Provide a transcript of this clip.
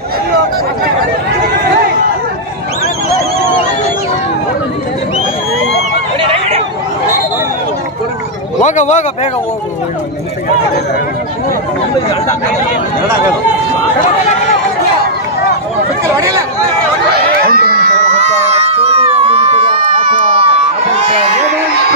ಹೋಗ ಹೋಗ ಬೇಗ ಹೋಗು.